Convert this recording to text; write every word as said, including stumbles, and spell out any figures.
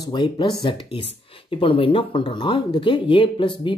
Y plus Z is. இப்போ நம்ம என்ன பண்ணுறோம்னா இதுக்கு ஏ பிளஸ் பி.